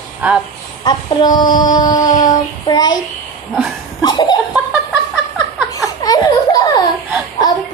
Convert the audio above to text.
Up. Appropriate. Ano ba?